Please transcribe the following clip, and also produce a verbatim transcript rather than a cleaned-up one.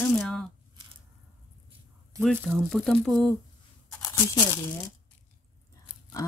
그러면 물 듬뿍듬뿍 주셔야 돼요.